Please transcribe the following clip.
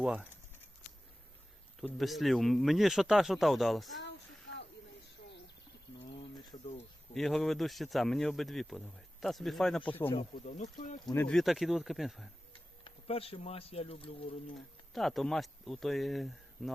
Уваги. Тут без слів. Мені що та, що та вдалася. Шукав, шукав і знайшов. Ну, Міша довго. Ігор ведущий ця, мені обидві подобаються. Та собі файна по-своєму. Ну хто як Вони дві так ідуть, капець файно. По-перше, мазь я люблю ворону. Та, то масть у тої.